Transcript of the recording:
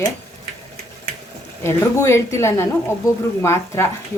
ಎಲ್ರಿಗೂ ಹೇಳ್ತಿಲ್ಲ ನಾನು, ಒಬ್ಬೊಬ್ರಿಗೆ ಮಾತ್ರ.